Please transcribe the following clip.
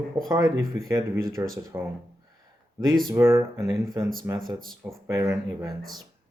Or hide if we had visitors at home. These were an infant's methods of pairing events.